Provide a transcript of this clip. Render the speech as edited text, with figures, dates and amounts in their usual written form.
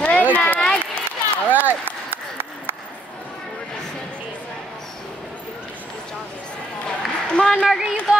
Good, Mag. All right. Come on, Margaret, you got